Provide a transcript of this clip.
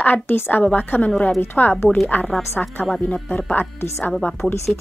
አዲስ አበባ ከመኖሪያ ቤቷ ቦሌ አራብሳ አካባቢ ነበር በአዲስ አበባ ፖሊስ።